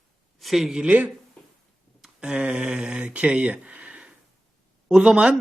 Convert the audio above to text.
Sevgili K'ye. O zaman.